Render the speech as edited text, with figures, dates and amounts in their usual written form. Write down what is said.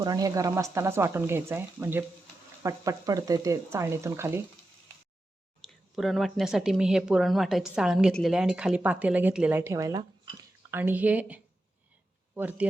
पुरण हे गरम असतानाच वाटून घ्यायचं आहे, म्हणजे पटपट पडतं ते चाळणीतून खाली. पुरण वाटण्यासाठी मी हे पुरण वाटायची चाळण घेतलेलं आहे आणि खाली पातेलं घेतलेलं आहे ठेवायला आणि हे वरती.